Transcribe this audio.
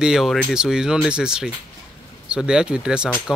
There already, so it's not necessary. So they have to dress and come.